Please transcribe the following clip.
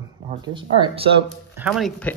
Hard case. All right, so how many